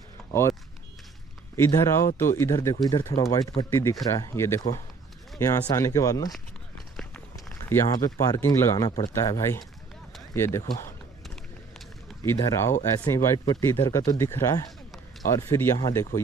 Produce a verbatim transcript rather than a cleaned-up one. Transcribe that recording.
और इधर आओ तो इधर देखो, इधर थोड़ा वाइट पट्टी दिख रहा है, ये देखो। यहाँ से आने के बाद ना यहाँ पे पार्किंग लगाना पड़ता है भाई। ये देखो इधर आओ, ऐसे ही वाइट पट्टी इधर का तो दिख रहा है। और फिर यहाँ देखो।